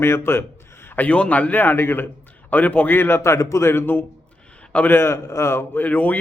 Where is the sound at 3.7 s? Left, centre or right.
Left.